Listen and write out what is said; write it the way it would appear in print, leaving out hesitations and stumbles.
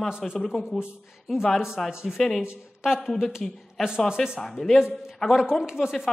Informações sobre o concurso em vários sites diferentes. Tá tudo aqui, é só acessar, beleza? Agora, como que você faz